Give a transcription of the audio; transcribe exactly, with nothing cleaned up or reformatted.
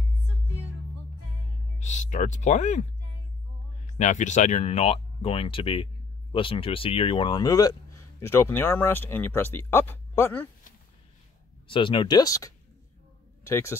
Starts playing. Now, if you decide you're not going to be listening to a C D or you want to remove it, you just open the armrest and you press the up button. It says no disc. Takes a